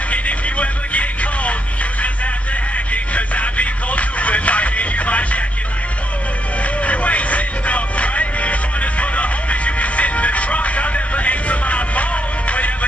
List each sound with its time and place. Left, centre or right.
0.1 s music: left
2.9 s music: left
6.8 s music: left